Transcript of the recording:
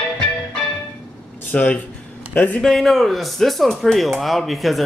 So, as you may notice, this one's pretty loud because